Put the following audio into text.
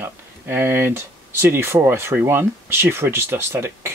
Up. And CD4031, shift register static.